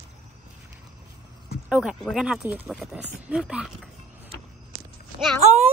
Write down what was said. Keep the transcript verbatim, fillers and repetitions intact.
Okay, we're gonna have to look at this. Move back. Now. Oh!